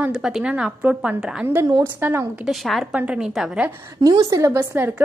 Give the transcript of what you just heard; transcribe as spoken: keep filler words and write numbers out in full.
வந்து பார்த்திங்கன்னா நான் அப்லோட் பண்ணுறேன். அந்த நோட்ஸ் தான் நான் உங்ககிட்ட ஷேர் பண்ணுறேனே தவிர நியூ சிலபஸில் இருக்கிற.